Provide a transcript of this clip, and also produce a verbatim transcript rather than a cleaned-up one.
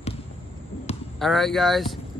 Alright guys.